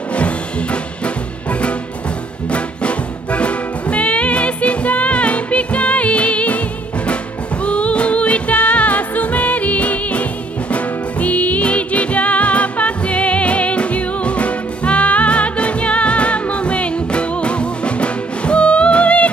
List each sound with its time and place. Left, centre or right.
0.1 s music: left
7.6 s music: left